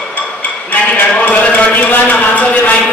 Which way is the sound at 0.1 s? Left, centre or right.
Left.